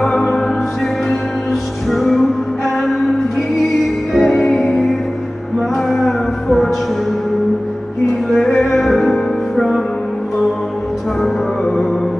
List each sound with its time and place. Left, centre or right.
0.0 s music: centre
1.5 s music: centre
5.9 s music: centre
8.3 s music: centre
11.6 s music: left